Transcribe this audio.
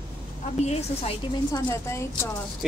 अब ये सोसाइटी में इंसान रहता है एक।